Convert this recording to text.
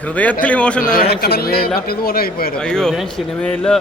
ഹൃദയത്തിൽ ഇമോഷൻ. മറ്റേതുപോലെ ആയിപ്പോയത്. അയ്യോ. സിനിമയിൽ.